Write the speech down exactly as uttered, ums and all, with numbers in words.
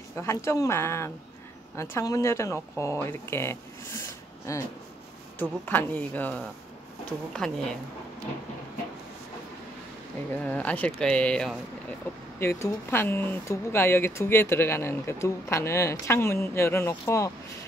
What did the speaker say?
한쪽만 창문 열어놓고 이렇게 두부판, 이거 두부판이에요. 이거 아실 거예요. 여기 두부판, 두부가 여기 두 개 들어가는 그 두부판을 창문 열어놓고.